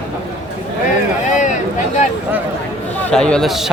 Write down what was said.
শাহিওয়ালের।